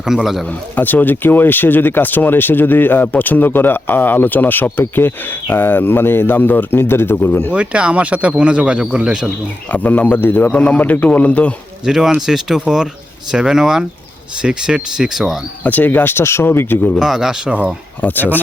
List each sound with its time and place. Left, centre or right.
0.0 s speech: centre
0.8 s speech: left
7.5 s speech: right
9.7 s speech: left
10.5 s speech: left
11.9 s speech: centre
15.6 s speech: left
17.0 s speech: centre
18.0 s speech: left